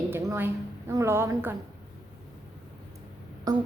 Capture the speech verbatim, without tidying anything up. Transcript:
นจักหน่อย ต้องรอมันก่อน ต้อง